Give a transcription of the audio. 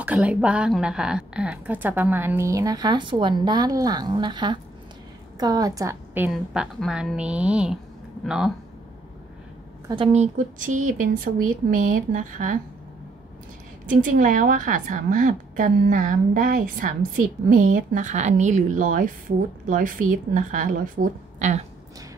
อะไรบ้างนะคะอ่ะก็จะประมาณนี้นะคะ ส่วนด้านหลังนะคะ ก็จะเป็นประมาณนี้เนาะ ก็จะมีกุชชี่เป็น Swiss made นะคะ จริงๆแล้วอะค่ะ สามารถกันน้ำได้ 30 เมตรนะคะ อันนี้หรือ100 ฟุต100 feet นะคะ100 ฟุตอ่ะ